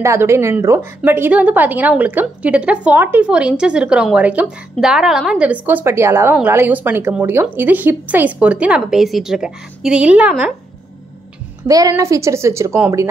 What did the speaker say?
அதோடய நின்றும். பட் இது வந்து பார்த்தீங்கன்னா உங்களுக்கு கிட்டத்தட்ட 44 இன்ச்சஸ் இருக்கிறவங்க வரைக்கும் தாராளமாக இந்த விஸ்கோஸ் பட்டியாலாவை உங்களால் யூஸ் பண்ணிக்க முடியும். இது ஹிப் சைஸ் பொறுத்து நான் இப்போ பேசிகிட்டு இருக்கேன். இது இல்லாமல் வேற என்ன ஃபீச்சர்ஸ் வச்சுருக்கோம் அப்படின்னா,